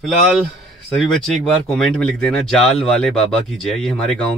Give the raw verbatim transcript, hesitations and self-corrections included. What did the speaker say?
फिलहाल सभी बच्चे एक बार कमेंट में लिख देना जाल वाले बाबा की जय। ये हमारे गांव।